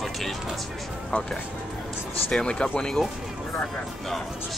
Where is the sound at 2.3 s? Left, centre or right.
Centre.